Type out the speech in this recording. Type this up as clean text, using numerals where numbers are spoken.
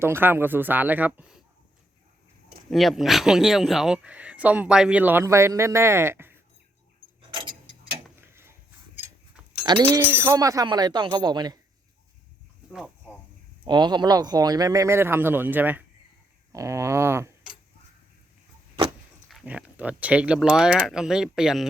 ตรงข้ามกับสุสานเลยครับ เงียบเหงา เงียบเหงา ซ่อมไปมีหลอนไปแน่ๆ อันนี้เขามาทำอะไรต้องเขาบอกมาเนี่ย ลอกคลอง อ๋อเขามาลอกคลองใช่ไหมไม่ได้ทำถนนใช่ไหมอ๋อเนี่ยตรวจเช็คเรียบร้อยครับตอนนี้เปลี่ยน